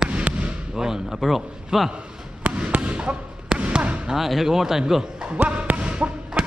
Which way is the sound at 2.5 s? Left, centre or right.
Right.